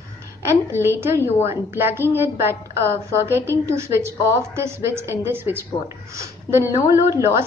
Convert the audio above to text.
And later you are unplugging it but forgetting to switch off the switch in the switchboard. The no load loss